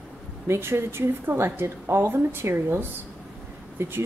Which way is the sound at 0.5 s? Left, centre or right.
Right.